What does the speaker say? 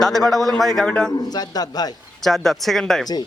দাঁতে কয়টা বলেন ভাই গাভিটা? 4 দাঁত ভাই। 4 দাঁত, সেকেন্ড টাইম।